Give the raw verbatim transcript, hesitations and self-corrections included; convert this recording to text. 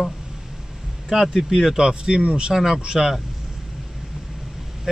Κάτι πήρε το αυτί μου, σαν άκουσα.